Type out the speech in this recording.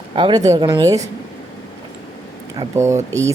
അവരെ തീർക്കണം ഗൈസ്. അപ്പോൾ ഈ.